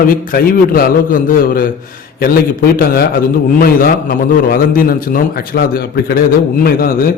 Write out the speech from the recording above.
கைவிடுற அளவுக்கு வந்து ஒரு எல்லைக்கு போயிட்டாங்க. அது வந்து உண்மைதான். நம்ம வந்து ஒரு வதந்தின்னு நினச்சிருந்தோம். ஆக்சுவலாக அது அப்படி கிடையாது, உண்மைதான் அது.